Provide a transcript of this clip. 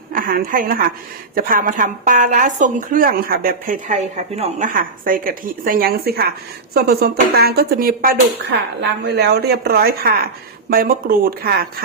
อาหารไทยนะคะ จะพามาทำปลาร้าทรงเครื่องค่ะ แบบไทยๆค่ะพี่น้องนะคะ ใส่กะทิใส่หยังสิค่ะ ส่วนผสมต่างๆก็จะมีปลาดุกค่ะล้างไว้แล้วเรียบร้อยค่ะ ใบมะกรูดค่ะ